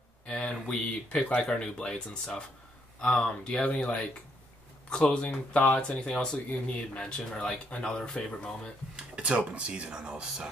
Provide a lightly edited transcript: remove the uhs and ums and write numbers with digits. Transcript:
And we pick like our new blades and stuff. Do you have any like closing thoughts? Anything else that you need to mention, or like another favorite moment? It's open season on those.